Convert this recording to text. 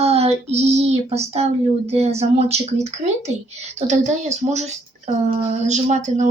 Її поставлю, де замочок відкритий, то тоді я зможу нажимати на.